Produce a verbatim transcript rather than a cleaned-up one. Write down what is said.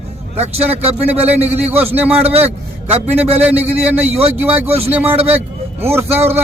ತಕ್ಷಣ ಕಬ್ಬಿನ ಬೆಲೆ ನಿಗದಿ ಘೋಷಣೆ ಮಾಡಬೇಕು. ಕಬ್ಬಿನ ಬೆಲೆ ನಿಗದಿಯನ್ನು ಯೋಗ್ಯವಾಗಿ ಘೋಷಣೆ ಮಾಡಬೇಕು. ಮೂರ್ ಸಾವಿರದ.